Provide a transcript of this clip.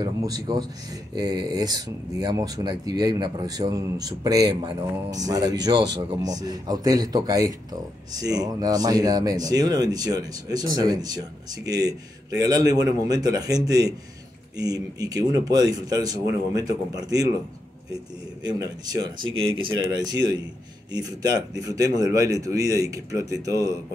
Los músicos es, digamos, una actividad y una profesión suprema, ¿no? Sí. Maravilloso, como a ustedes les toca esto, ¿no? Nada más y nada menos. Sí, es una bendición eso es una bendición. Así que regalarle buenos momentos a la gente y que uno pueda disfrutar de esos buenos momentos, compartirlos, es una bendición. Así que hay que ser agradecido y disfrutar, disfrutemos del baile de tu vida y que explote todo.